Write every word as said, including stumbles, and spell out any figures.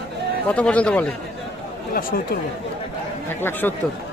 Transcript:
কত পর্যন্ত বলে? সত্তর। এক লাখ সত্তর।